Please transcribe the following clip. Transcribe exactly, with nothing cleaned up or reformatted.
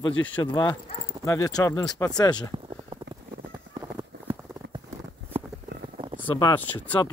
dwadzieścia dwa na wieczornym spacerze. Zobaczcie, co tu.